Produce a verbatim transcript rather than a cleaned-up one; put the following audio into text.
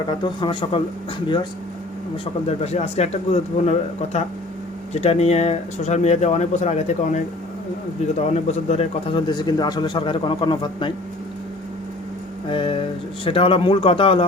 বারাকাতু। আমার সকল ভিউয়ার্স, আমার সকল দেশবাসী, আজকে একটা গুরুত্বপূর্ণ কথা যেটা নিয়ে সোশ্যাল মিডিয়াতে অনেক বছর আগে থেকে অনেক বিগত অনেক বছর ধরে কথা চলতেছে, কিন্তু আসলে সরকারের কোনো কর্ণপাত নাই। সেটা হলো মূল কথা হলো।